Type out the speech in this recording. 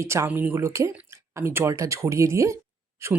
এই চাউমিনগুলোকে আমি জলটা ঝরিয়ে দিয়ে।